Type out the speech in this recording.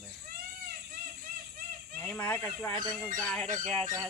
નહીં, મારે કશું આ હેડો ગયા.